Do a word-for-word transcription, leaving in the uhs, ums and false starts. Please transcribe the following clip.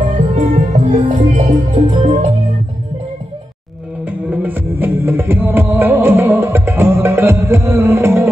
(no speech)